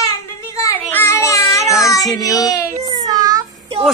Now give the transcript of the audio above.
Continue.